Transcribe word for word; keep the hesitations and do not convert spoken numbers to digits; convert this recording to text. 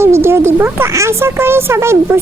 Video দিব। তো আশা করি সবাই।